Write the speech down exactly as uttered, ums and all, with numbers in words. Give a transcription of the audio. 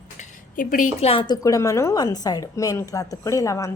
ఇప్పుడు ఈ క్లాత్ కూడా మనం one side main cloth కూడా ఇలా వన్.